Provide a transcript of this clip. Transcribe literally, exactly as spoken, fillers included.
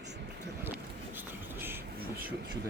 Şu, şu da.